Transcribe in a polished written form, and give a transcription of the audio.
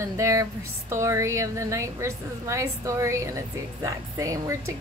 And their story of the night versus my story, and it's the exact same. We're together.